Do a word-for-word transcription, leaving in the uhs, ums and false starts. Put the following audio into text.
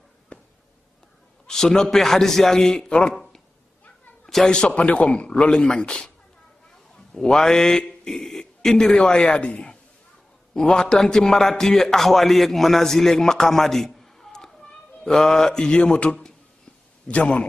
Su noppee xadis yaa ngi rot ci ay soppandikom, loolu lañ manqué. Waaye indi riwaayaat yi, waxtaan ci maraatib yi, axwaal yi ak manazil yi ak maqaamaat yi, yéematut jamono.